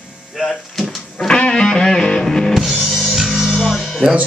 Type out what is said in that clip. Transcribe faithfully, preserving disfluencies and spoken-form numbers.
Yeah. Now.